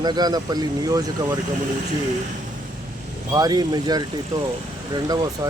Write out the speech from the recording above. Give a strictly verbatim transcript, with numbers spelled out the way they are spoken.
బనగానపల్లి నియోజకవర్గం నుంచి భారీ మెజారిటీతో రెండవసారి.